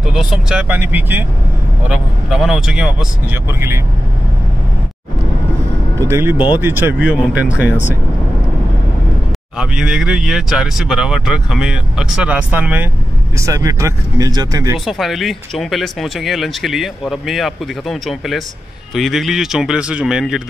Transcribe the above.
तो दोस्तों हम चाय पानी पी के और अब रवाना हो चुके हैं वापस जयपुर के लिए। तो देख लीजिए बहुत ही अच्छा व्यू है माउंटेन्स का यहाँ से। आप ये देख रहे हो ये चारे से भरा हुआ ट्रक, हमें अक्सर राजस्थान में इस टाइप के ट्रक मिल जाते हैं। दोस्तों फाइनली चौम पैलेस पहुंचेंगे लंच के लिए और अब मैं आपको दिखाता हूँ चौम पैलेस। तो ये देख लीजिए चौम पैलेस से जो मेन गेट।